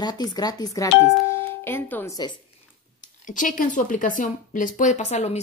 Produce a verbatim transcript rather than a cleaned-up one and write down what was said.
Gratis, gratis, gratis. Entonces, chequen su aplicación, les puede pasar lo mismo.